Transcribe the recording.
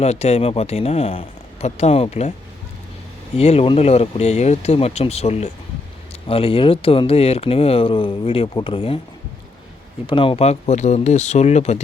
அத்தியாயமாக பார்த்தீங்கன்னா 10ஆம் வகுப்பில் இயல் 1ல் வரக்கூடிய எழுத்து மற்றும் சொல்லு. அதில் எழுத்து வந்து ஏற்கனவே ஒரு வீடியோ போட்டிருக்கேன். இப்போ நம்ம பார்க்க போகிறது வந்து சொல்லை பற்றி.